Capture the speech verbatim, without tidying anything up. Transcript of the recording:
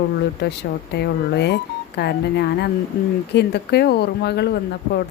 ഉള്ളൂ കേട്ടോ, ഷോർട്ടേ ഉള്ളൂ. കാരണം ഞാൻ എനിക്ക് എന്തൊക്കെയോ ഓർമ്മകൾ വന്നപ്പോൾ.